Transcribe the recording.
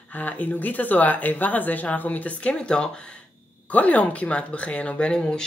העינוגית הזו, האיבר הזה שאנחנו מתעסקים איתו כל יום כמעט בחיינו, בין אם הוא